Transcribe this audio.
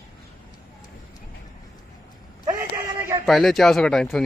पहले 400 का टाइम था।